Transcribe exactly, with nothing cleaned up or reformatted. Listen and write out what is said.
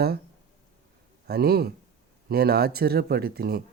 అని నేను ఆశ్చర్యపడితిని.